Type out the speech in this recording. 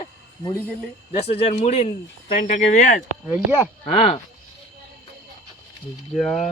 મૂડી કેટલી? 10,000 મૂડી ને 3% વ્યાજ. 11. હા. 11.